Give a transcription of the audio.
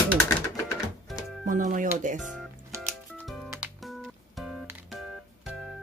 もののようです。